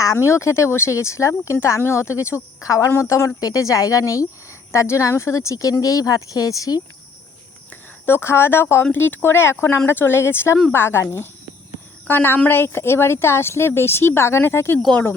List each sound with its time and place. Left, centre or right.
0.3 s speech: left
8.0 s a woman's voice: left